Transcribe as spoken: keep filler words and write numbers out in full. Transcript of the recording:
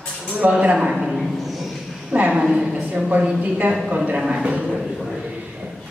Contra Macri. Una manifestación política contra Macri.